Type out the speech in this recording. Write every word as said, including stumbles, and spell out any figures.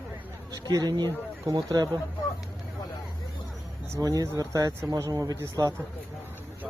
Шкіряні, кому треба. Дзвоніть, звертайтеся, можемо відіслати.